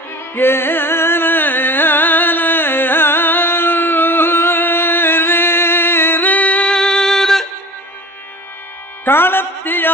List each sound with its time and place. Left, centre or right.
0.3 s carnatic music: left
6.7 s music: centre
9.0 s music: left